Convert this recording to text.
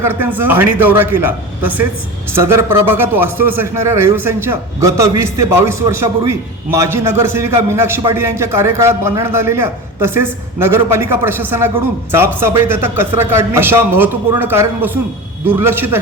कार्यकर्त्यांसह पाहणी दौरा केला. तसेच सदर प्रभागात वास्तव्यास असणाऱ्या रहिवाशांच्या गत 20 ते 22 वर्षापूर्वी माजी नगरसेविका मीनाक्षी पाटील यांच्या कार्यकाळात बांधण्यात आलेल्या तसेच नगरपालिका प्रशासनाकडून साफसफाई तथा कचरा काढणे अशा महत्त्वपूर्ण कार्यांपासून दुर्लक्षित.